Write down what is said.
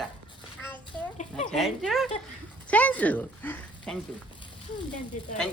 Thank you, thank you, thank you.